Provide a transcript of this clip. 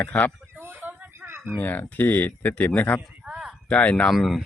นะครับ เนี่ยที่เจ๊ติ๋มนะครับ ได้นำ